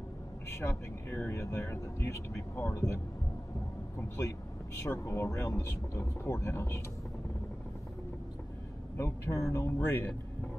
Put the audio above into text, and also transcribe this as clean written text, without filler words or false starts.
Shopping area there that used to be part of the complete circle around the courthouse. No turn on red.